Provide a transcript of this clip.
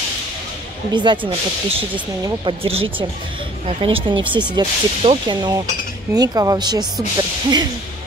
Обязательно подпишитесь на него, поддержите. Конечно, не все сидят в ТикТоке, но Ника вообще супер.